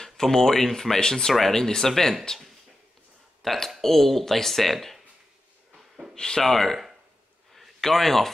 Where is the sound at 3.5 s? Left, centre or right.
Centre.